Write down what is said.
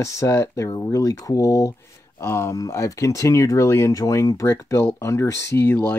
Set. They were really cool. I've continued really enjoying Brickbuilt Undersea